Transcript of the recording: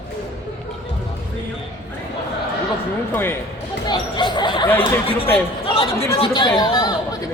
이거 불공평해. 야, 이제 뒤로 빼. 이제 뒤로 빼.